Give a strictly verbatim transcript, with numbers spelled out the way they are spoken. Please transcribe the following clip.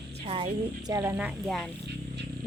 ใช้วิจารณญาณ